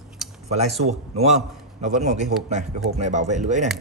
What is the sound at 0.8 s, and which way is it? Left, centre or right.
Speech, centre.